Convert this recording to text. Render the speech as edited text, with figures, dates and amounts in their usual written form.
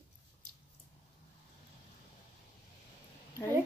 Ready?